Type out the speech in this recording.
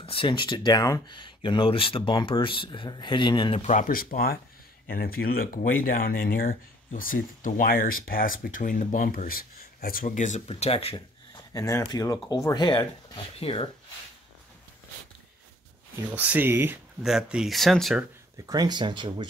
Cinched it down. You'll notice the bumpers hitting in the proper spot. And if you look way down in here, you'll see that the wires pass between the bumpers. That's what gives it protection. And then if you look overhead up here, you'll see that the sensor, the crank sensor, which